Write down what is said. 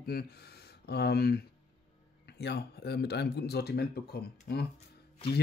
Mit einem guten Sortiment bekommen. Ne? Die hier.